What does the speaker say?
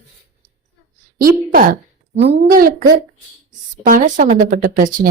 இப்ப உங்களுக்கு பண சம்பந்தப்பட்ட பிரச்சனை.